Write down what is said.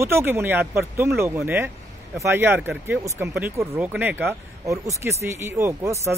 सबूतों की बुनियाद पर तुम लोगों ने एफआईआर करके उस कंपनी को रोकने का और उसकी सीईओ को।